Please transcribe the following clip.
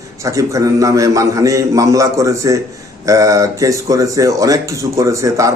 শাকিব খানের নামে মানহানি মামলা করেছে, কেস করেছে, অনেক কিছু করেছে।